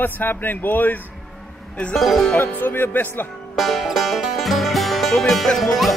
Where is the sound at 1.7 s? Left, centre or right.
Centre.